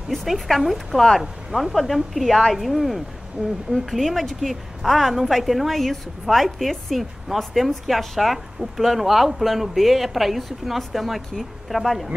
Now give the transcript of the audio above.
Isso tem que ficar muito claro. Nós não podemos criar aí um clima de que, ah, não vai ter, não é isso. Vai ter sim. Nós temos que achar o plano A, o plano B, é para isso que nós estamos aqui trabalhando.